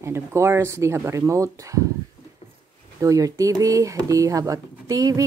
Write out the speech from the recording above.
And of course, they have a remote. Do your TV. They have a TV.